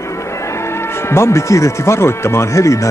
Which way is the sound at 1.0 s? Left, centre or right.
Left.